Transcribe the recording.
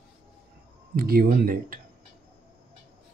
Given that.